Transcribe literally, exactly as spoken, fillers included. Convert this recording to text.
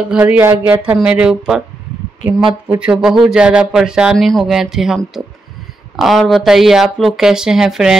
घड़ी आ गया था मेरे ऊपर कि मत पूछो, बहुत ज़्यादा परेशानी हो गए थे हम तो। और बताइए आप लोग कैसे हैं फ्रेंड।